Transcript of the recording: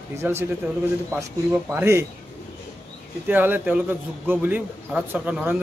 Result শ্বীটত তেওঁলোকে যদি পাছ কৰিব পাৰে, তেতিয়াহ'লে তেওঁলোকে যোগ্য বুলি ভাৰত চৰকাৰ নৰেন্দ্ৰ।